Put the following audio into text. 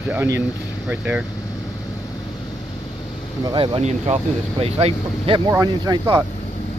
The onions right there. I have onions all through this place. I have more onions than I thought.